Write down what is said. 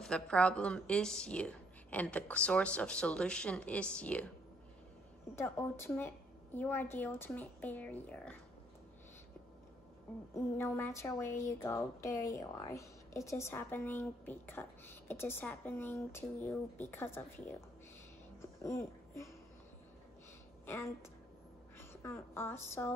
The problem is you, and the source of solution is you. You are the ultimate barrier. No matter where you go, there you are. It is happening to you because of you. And also.